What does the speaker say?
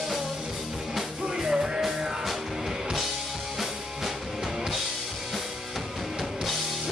Oh yeah.